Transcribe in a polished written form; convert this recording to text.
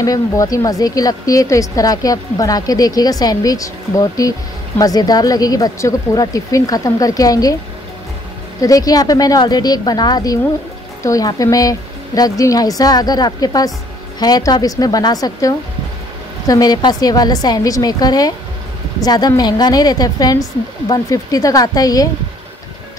में बहुत ही मज़े की लगती है। तो इस तरह के आप बना के देखिएगा सैंडविच, बहुत ही मज़ेदार लगेगी, बच्चों को पूरा टिफ़िन ख़त्म करके आएंगे। तो देखिए यहाँ पे मैंने ऑलरेडी एक बना दी हूँ, तो यहाँ पे मैं रख दी हूँ। ऐसा अगर आपके पास है तो आप इसमें बना सकते हो। तो मेरे पास ये वाला सैंडविच मेकर है, ज़्यादा महंगा नहीं रहता है फ्रेंड्स, 150 तक आता है ये।